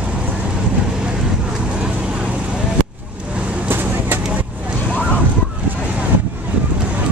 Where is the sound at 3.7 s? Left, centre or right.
Right.